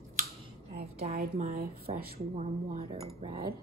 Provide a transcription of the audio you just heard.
I've dyed my fresh warm water red.